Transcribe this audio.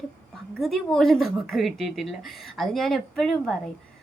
പകുതി പോലും നമുക്ക് കിട്ടിയിട്ടില്ല. അത് ഞാൻ എപ്പോഴും പറയും.